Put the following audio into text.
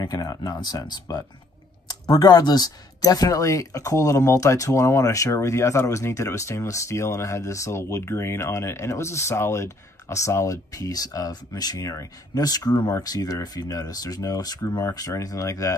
Cranking out nonsense. But regardless, definitely a cool little multi-tool, and I wanted to share it with you. I thought it was neat that it was stainless steel and it had this little wood grain on it, and it was a solid piece of machinery. No screw marks either, if you notice. There's no screw marks or anything like that.